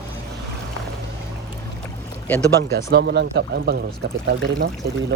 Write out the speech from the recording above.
Yan Dumangas, no, amo na ang bangros capital diri, no, sa Iloilo.